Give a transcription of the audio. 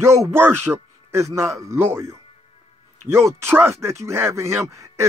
Your worship is not loyal. Your trust that you have in him is